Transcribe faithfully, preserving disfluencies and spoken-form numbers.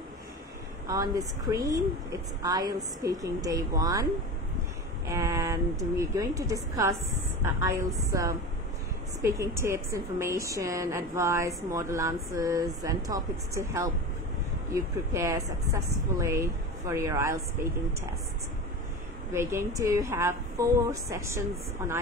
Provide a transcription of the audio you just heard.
On the screen, it's I E L T S Speaking Day one, and we're going to discuss uh, I E L T S um, speaking tips, information, advice, model answers, and topics to help you prepare successfully for your I E L T S speaking test. We're going to have four sessions on